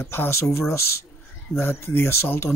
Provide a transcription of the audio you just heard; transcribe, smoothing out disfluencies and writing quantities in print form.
Pass over us that the assault on